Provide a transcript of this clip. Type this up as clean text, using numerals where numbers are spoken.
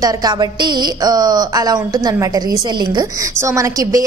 కాబట్టి అలా ఉంటుందన్నమాట రీసెల్లింగ్. సో మనకి.